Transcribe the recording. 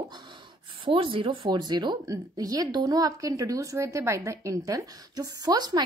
4040, ये दोनों आपके इंट्रोड्यूस हुए थे बाय the Intel. जो फर्स्ट।